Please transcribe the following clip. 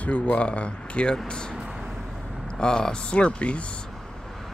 To get Slurpees.